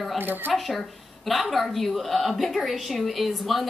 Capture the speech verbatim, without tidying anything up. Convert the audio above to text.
Under pressure. But I would argue a bigger issue is one.